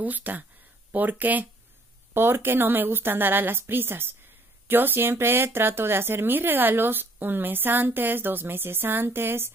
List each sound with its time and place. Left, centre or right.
0.0 s speech: right
2.1 s speech: right